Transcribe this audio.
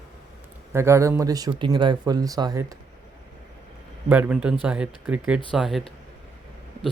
या गार्डनमध्ये shooting rifles आहेत, बॅडमिंटन्स आहेत, क्रिकेट्स आहेत.